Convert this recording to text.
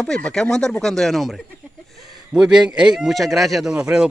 Pues, ¿para qué vamos a andar buscando ya nombre? Muy bien, hey, muchas gracias, don Alfredo.